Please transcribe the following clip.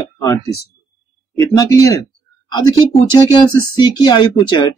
38 हो गई। इतना क्लियर है। अब देखिए पूछा क्या आपसे, सी की आयु पूछा है।